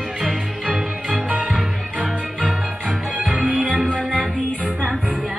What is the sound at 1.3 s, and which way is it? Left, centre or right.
Music, right.